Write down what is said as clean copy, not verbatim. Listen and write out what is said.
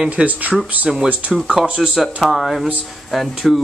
His troops and was too cautious at times and too